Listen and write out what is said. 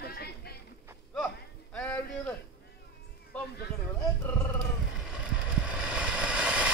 જો અહીંયા આવી ગયું. બમ.